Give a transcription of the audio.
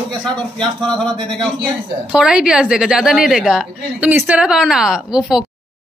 के साथ और प्याज थोड़ा थोड़ा दे देगा उसमें। थोड़ा ही प्याज देगा, ज्यादा नहीं देगा। तुम इस तरह पाओ ना वो।